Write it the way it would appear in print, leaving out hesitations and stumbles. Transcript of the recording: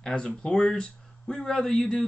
As employers, we rather you do